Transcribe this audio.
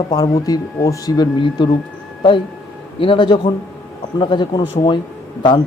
পার্বতীর ও শিবের মিলিত রূপ। তাই এনারা যখন আপনার কাছে কোনো সময় দান।